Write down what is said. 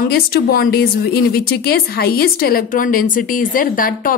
Longest bond is in which case highest electron density is there, that.